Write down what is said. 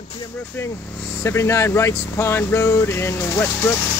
PM Roofing, 79 Wrights Pond Road in Westbrook.